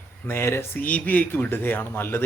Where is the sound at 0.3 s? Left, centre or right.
Left.